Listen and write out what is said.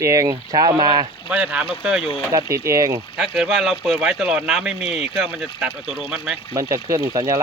เองเช้ามา ว่าจะถามดรอยู่ ก็ติดเอง ถ้าเกิดว่าเราเปิดไว้ตลอดน้ำไม่มีเครื่องมันจะตัดอัตโนมัติไหม มันจะขึ้นสัญลักษณ์